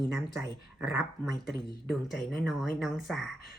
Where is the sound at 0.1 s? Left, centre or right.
Centre.